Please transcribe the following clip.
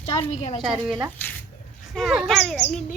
चारवी गेला. चारवीला. चारवीला गेली.